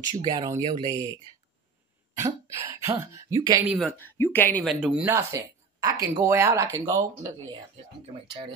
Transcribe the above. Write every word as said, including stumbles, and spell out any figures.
You got on your leg. Huh? Huh? You can't even, you can't even do nothing. I can go out. I can go. Look, yeah, I'm gonna tear this.